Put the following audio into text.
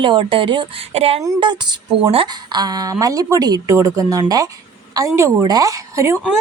ഇതിലോട്ടൊരു 2 spoon മല്ലിപ്പൊടി ഇട്ട് കൊടുക്കുന്നുണ്ട്. അതിന്റെ കൂടെ ഒരു